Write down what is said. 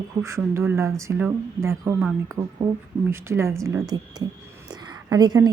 খুব সুন্দর লাগছিল। দেখো মামিকেও খুব মিষ্টি লাগছিল দেখতে। আর এখানে।